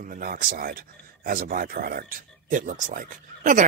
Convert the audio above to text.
Monoxide as a byproduct, it looks like. Not that